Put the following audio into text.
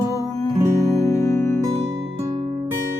ง